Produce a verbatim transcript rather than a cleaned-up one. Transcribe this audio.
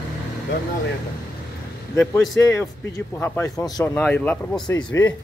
Dando na lenta. Depois você, eu pedi pro rapaz funcionar ele lá pra vocês verem.